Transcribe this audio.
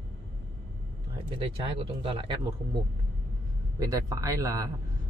Đấy, bên tay trái của chúng ta là S101, bên tay phải là